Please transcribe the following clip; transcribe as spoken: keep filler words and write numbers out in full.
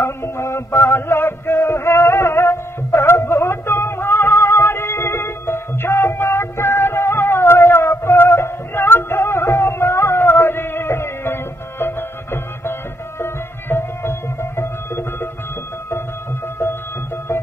हम बालक है प्रभु तुम्हारी, क्षमा करो अपराध हमारी।